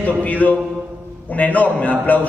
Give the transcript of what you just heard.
Pido un enorme aplauso.